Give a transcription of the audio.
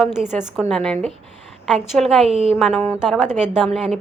తీసేసుకున్నానండి. యాక్చువల్గా ఈ మనం తర్వాత వేద్దాంలే అని.